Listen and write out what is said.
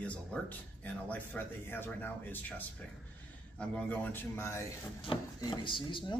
Is alert, and a life threat that he has right now is chest pain. I'm going to go into my ABCs now.